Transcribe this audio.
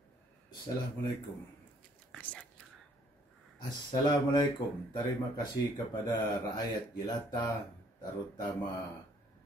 Assalamualaikum. Assalamualaikum. Terima kasih kepada rakyat jelata, terutama.